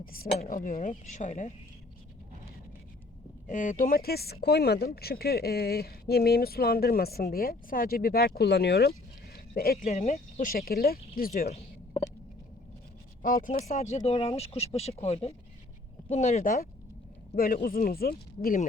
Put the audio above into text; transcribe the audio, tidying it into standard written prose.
Domatesimi alıyorum şöyle. Domates koymadım çünkü yemeğimi sulandırmasın diye. Sadece biber kullanıyorum ve etlerimi bu şekilde diziyorum. Altına sadece doğranmış kuşbaşı koydum. Bunları da böyle uzun uzun dilimledim.